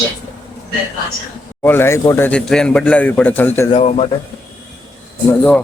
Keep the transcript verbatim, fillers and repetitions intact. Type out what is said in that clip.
All હાઈકોર્ટેથી train બદલાવી પડે થલતેજ જવા માટે. અને જો.